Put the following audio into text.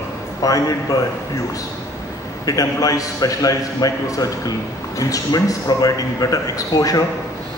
Pioneered by Hughes. It employs specialized microsurgical instruments providing better exposure.